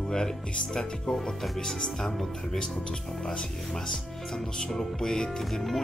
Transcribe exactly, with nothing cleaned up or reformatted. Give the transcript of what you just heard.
Lugar estático o tal vez estando tal vez con tus papás y demás. Estando solo puede tener mucho.